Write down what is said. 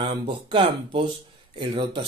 Ambos campos, el